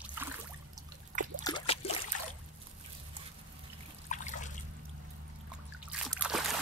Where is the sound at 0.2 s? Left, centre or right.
Centre.